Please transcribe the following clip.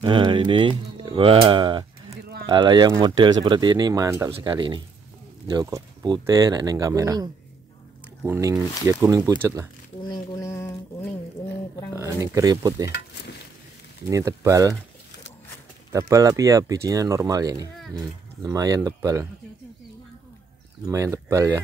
Nah, ini wah, kalau yang model seperti ini mantap sekali ini. Yo kok putih nek neng kamera. Kuning. Kuning ya, kuning pucet lah. Kuning, kuning, kuning, kuning kurang. Nah, ini keriput ya. Ini tebal. Tebal tapi ya bijinya normal ya ini. Lumayan tebal. Lumayan tebal ya.